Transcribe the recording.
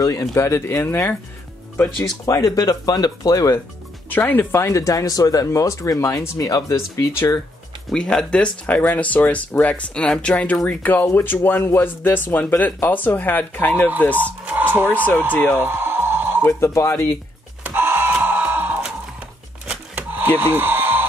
Really embedded in there, but she's quite a bit of fun to play with. Trying to find a dinosaur that most reminds me of this feature, we had this Tyrannosaurus Rex, and I'm trying to recall which one was this one, but it also had kind of this torso deal with the body giving.